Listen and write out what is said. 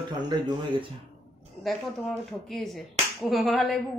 ঠান্ডায় জমে গেছে। দেখো তোমাকে ঠকিয়েছে কমলা লেবু।